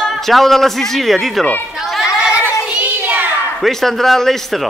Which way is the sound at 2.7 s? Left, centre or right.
Right.